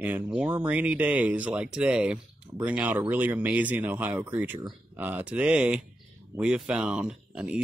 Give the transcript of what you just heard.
And warm, rainy days like today bring out a really amazing Ohio creature. Today, we have found an